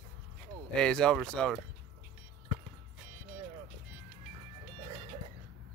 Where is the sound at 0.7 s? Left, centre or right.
Centre.